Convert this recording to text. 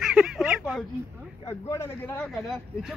او پاوجی، گوڑا لگے نا کہنا، یہ۔